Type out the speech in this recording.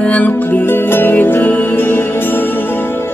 Clearly.